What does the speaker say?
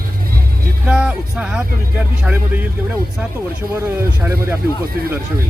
जितका उत्साहात विद्यार्थी शाळेमध्ये येईल, तेवढ्या उत्साहात तो वर्षभर शाळेमध्ये आपली उपस्थिती दर्शवेल.